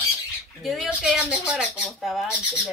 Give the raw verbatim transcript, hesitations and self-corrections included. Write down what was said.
Yo digo que ella mejora como estaba antes.